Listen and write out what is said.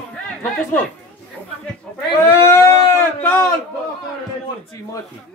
Nu poți, mă! Eee, talpă! Morții, mătii.